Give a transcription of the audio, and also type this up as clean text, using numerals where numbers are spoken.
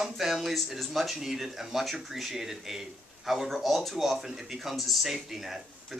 Some families, it is much needed and much appreciated aid. However, all too often it becomes a safety net for